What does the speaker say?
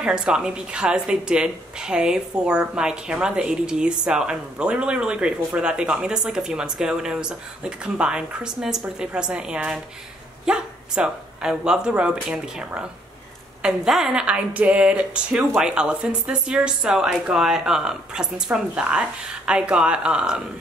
Parents got me because they did pay for my camera, the 80D, so I'm really, really, really grateful for that. They got me this like a few months ago, and it was like a combined Christmas, birthday present, and yeah, so I love the robe and the camera. And then I did two white elephants this year, so I got presents from that. I got